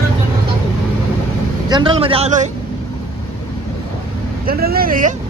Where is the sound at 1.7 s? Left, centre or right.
Centre.